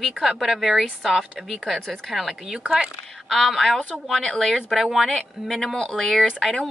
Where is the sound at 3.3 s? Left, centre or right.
Centre.